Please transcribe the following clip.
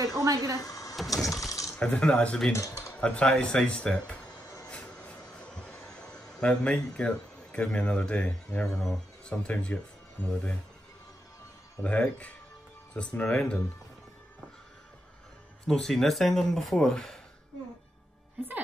Oh my goodness. I didn't actually mean, I try to sidestep. That might give me another day. You never know. Sometimes you get another day. What the heck? Just another ending. I've not seen this ending before. Is it?